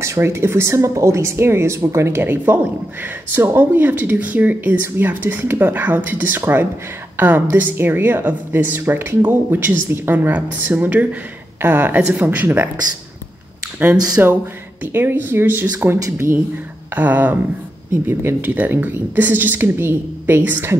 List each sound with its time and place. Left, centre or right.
0.0 s a woman's voice: right
13.9 s speech: right
14.2 s a woman's voice: right